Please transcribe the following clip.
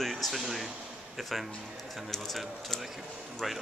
Especially if I'm able to like write.